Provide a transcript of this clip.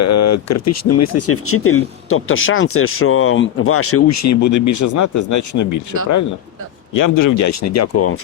Критично мислячий вчитель, тобто шанси, що ваші учні будуть більше знати, значно більше, Да. правильно? Да. Я вам дуже вдячний. Дякую вам.